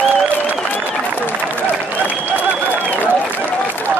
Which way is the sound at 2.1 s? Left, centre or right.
Right.